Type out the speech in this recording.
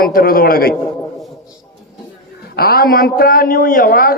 ಮಂತ್ರದೊಳಗೈತಿ. ಆ ಮಂತ್ರ ನೀವು ಯಾವಾಗ.